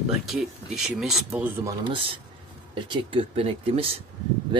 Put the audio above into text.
Buradaki dişimiz, boz dumanımız, erkek gökbeneklimiz ve